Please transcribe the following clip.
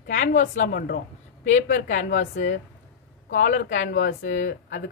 கேன்வாஸ்லாம் பண்ணுறோம். Paper canvas, collar canvas, அதுக்கு.